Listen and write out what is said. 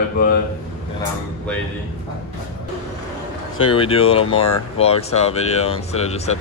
Redbud, and I'm lazy. Figure we do a little more vlog style video instead of just at